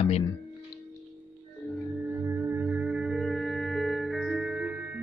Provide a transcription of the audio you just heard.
Amin.